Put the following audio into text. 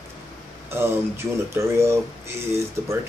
June the 30th is the birthday.